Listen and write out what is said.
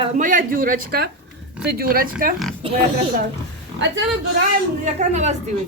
Моя дюрочка, це дюрочка, моя краса. А це вибираємо, яка на вас дивиться.